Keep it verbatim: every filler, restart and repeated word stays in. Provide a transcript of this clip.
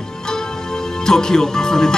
時を重ねて。